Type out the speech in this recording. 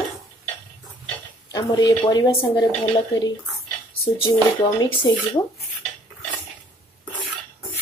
ଆମର ଏ ପରିବା ସାଙ୍ଗରେ ଭଲ କରି ସୁଜି ଗୁଡ଼ିକ ମିକ୍ସ ହେଇଯିବ।